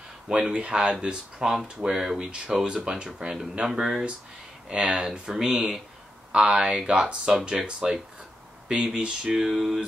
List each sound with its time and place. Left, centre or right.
0.3 s speech: centre
7.3 s speech: centre